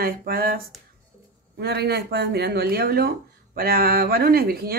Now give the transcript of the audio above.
De espadas, una reina de espadas mirando al diablo. Para varones virginianos.